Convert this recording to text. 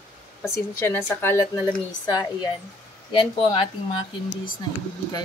Pasensya na sa kalat na lamisa. Ayan. Yan po ang ating mga candies na ibibigay.